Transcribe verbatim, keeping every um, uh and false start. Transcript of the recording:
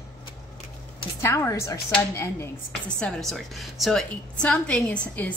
Because towers are sudden endings. It's the Seven of Swords. So it, something is, is.